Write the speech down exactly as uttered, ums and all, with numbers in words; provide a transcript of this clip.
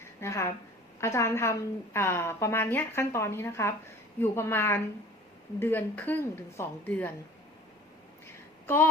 นะครับ อาจารย์ทำประมาณนี้ขั้นตอนนี้นะครับ อยู่ประมาณ เดือนครึ่งถึง สอง เดือน ก็